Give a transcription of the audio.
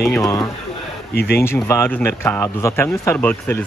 Ó. E vende em vários mercados, até no Starbucks eles